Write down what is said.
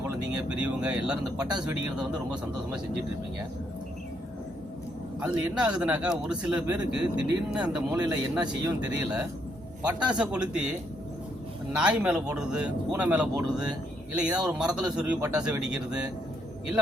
குழந்தைங்க, பெரியவங்க எல்லாரும் இந்த பட்டாசு வெடிக்கிறத வந்து ரொம்ப சந்தோஷமாக செஞ்சுட்டு இருப்பீங்க. அதில் என்ன ஆகுதுனாக்கா, ஒரு சில பேருக்கு திடீர்னு அந்த மூலையில் என்ன செய்யும்னு தெரியல, பட்டாசை கொளுத்தி நாய் மேலே போடுறது, பூனை மேலே போடுறது, இல்லை ஏதாவது ஒரு மரத்தில் சொருவி பட்டாசு வெடிக்கிறது, இல்லை.